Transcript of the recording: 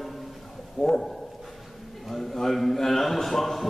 Horrible. And I'm responsible.